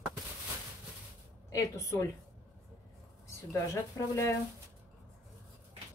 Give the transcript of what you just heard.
Эту соль сюда же отправляю.